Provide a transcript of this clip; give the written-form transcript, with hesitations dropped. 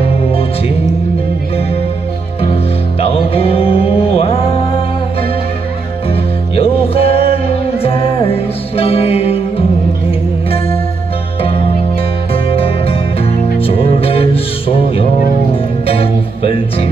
不尽，道不完，有恨在心底。昨日所有不分。